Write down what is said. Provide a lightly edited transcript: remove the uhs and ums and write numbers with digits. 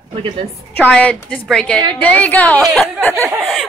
Look at this. Try it. Just break it. There you go. Okay.